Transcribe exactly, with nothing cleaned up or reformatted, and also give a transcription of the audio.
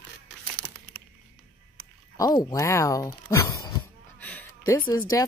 Oh, wow. This is definitely